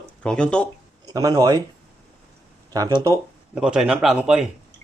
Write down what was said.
2 ช้อนโต๊ะน้ำมันหอย 3 ช้อนโต๊ะแล้วก็ใส่น้ำเปล่าลงไป